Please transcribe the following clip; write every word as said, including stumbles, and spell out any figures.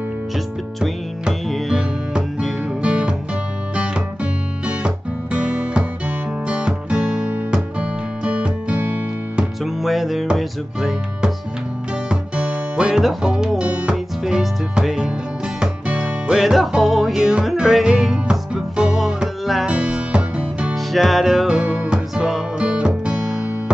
Just between me and you. Somewhere there is a place where the whole meets face to face, where the whole human race before the last shadows fall.